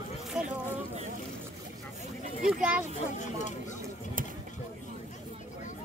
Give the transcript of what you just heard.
Hello. You guys are Pokemon.